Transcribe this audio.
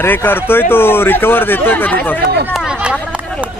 अरे करतोय तो, रिकवर देतोय कधीपासून.